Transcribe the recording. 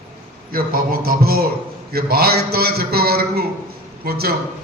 ఇక పాపం తప్పదు, ఇక బాగా ఇస్తామని చెప్పే వరకు కొంచెం.